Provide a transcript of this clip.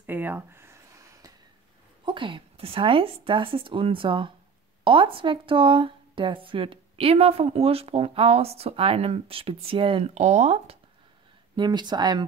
R. Okay, das heißt, das ist unser Ortsvektor, der führt immer vom Ursprung aus zu einem speziellen Ort, nämlich zu einem